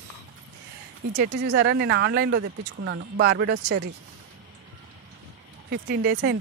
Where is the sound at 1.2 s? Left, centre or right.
Right.